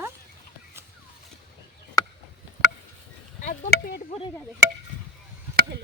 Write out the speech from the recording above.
একদম পেট ভরে যাবে।